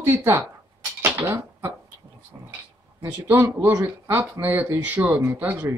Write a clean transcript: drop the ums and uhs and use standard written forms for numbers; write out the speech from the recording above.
Этап. Да? Значит, он ложит up на это еще одну также.